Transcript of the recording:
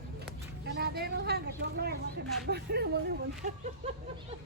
ขนาดได้มาข้างกระจกเลยมาขนาดบ้านมึงมัน